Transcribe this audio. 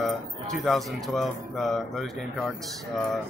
2012, those Gamecocks.